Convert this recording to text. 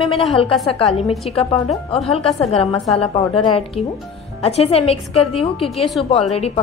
मैंने हल्का सा काली मिर्ची का पाउडर और हल्का सा गरम मसाला पाउडर ऐड की हूँ। अच्छे से मिक्स कर दी हूँ क्योंकि ये सूप ऑलरेडी।